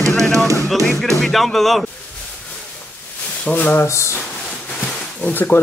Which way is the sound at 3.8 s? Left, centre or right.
Left.